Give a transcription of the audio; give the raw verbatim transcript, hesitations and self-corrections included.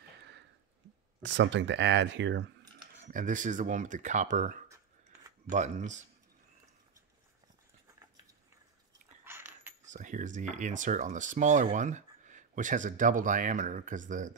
Something to add here. And this is the one with the copper buttons. So here's the insert on the smaller one, which has a double diameter because the,